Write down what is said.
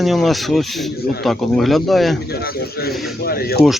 У нас ось отак от виглядає. Коштує.